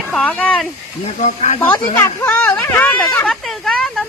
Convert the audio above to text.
Pov koj. Pov tsis kam kho na. Ntawm koj pob tw koj ntau.